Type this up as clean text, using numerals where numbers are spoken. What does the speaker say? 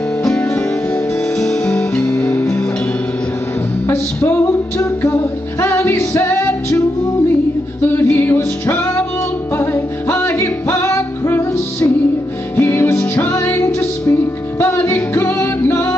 I spoke to God and he said to me that he was troubled by our hypocrisy. He was trying to speak, but he could not.